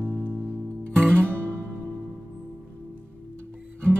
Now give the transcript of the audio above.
(no speech)